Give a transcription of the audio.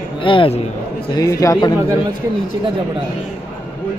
जी सही है। क्या ये मगरमच्छ के नीचे का जबड़ा है।